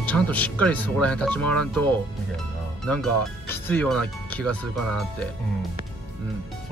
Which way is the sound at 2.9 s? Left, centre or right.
Centre.